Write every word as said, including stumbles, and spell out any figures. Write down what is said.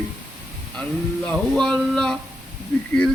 আল্লাহ আল্লাহ জিকির।